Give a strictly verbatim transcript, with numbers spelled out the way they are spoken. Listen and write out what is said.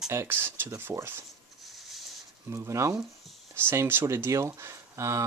X to the fourth. Moving on, same sort of deal. Um,